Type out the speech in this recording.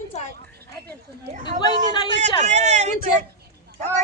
वहिनीला विचार.